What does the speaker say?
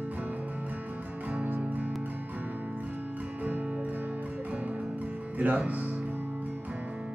Hélas.